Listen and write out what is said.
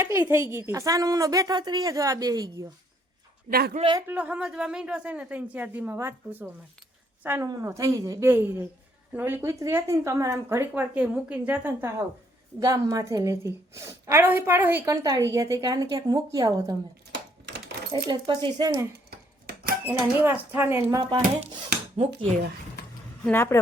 એટલી થઈ ગઈ હતી. આ સાનો મુનો બેઠો જ રહીએ, જો આ બેહી ગયો. ઢાકલો એટલો સમજવા માંડ્યો છે ને 3-4 દીમાં વાત પૂછવામાં. સાનો મુનો થઈ જાય, બેહી જાય. અને ઓલી કૂતરી હતી ને તો અમારે આમ ઘડીક વાર કે મૂકીને જતા ને તો હાવ ગામ માથે લેતી. આડોહી પાડોહી કંટાળી ગયા હતી કે આને ક્યાંક મૂકી આવો તમે. એટલે પછી છે ને એના નિવાસ સ્થાને એની મા પાસે મૂકી આવ્યા. અને આપણે.